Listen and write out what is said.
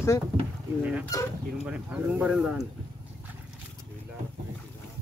Irumbarendani.